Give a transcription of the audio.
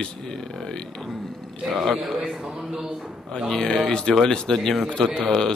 Они издевались над ними, кто-то